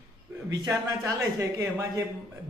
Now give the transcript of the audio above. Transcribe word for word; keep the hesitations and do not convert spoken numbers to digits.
વિચારણા ચાલે છે કે એમાં જે.